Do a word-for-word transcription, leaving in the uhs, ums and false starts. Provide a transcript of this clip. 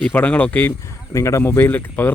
ഈ പടങ്ങളൊക്കെയും നിങ്ങളുടെ മൊബൈലിൽ പകർ.